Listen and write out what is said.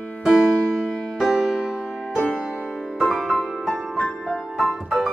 (no speech)